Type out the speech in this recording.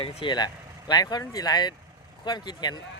จั่งซี้ล่ะ หลายคนมันสิหลายความคิดเห็น